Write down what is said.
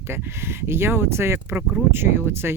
І я оце як прокручую, оце.